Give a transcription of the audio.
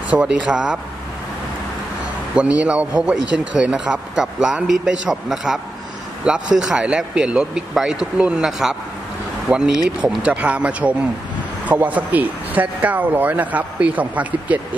สวัสดีครับ วันนี้เราพบกันอีกเช่นเคยนะครับ กับร้าน Beat Bike Shop นะครับ รับซื้อขายแลกเปลี่ยนรถบิ๊กไบค์ทุกรุ่นนะครับ วันนี้ผมจะพามาชม Kawasaki Z900 นะครับ ปี 2017